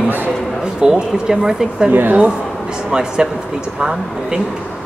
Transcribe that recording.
Fourth with Gemma, I think, third or fourth. This is my seventh Peter Pan, I think.